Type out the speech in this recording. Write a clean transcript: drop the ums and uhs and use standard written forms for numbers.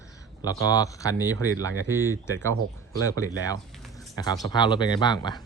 แล้วก็คันนี้ผลิตหลังจากที่ 796 เลิกผลิตแล้ว นะครับ สภาพรถเป็นไงบ้างมา